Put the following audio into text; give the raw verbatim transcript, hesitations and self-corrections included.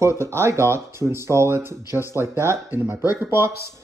Quote that I got to install it just like that into my breaker box.